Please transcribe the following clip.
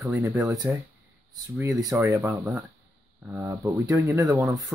Inability. It's really sorry about that. But we're doing another one on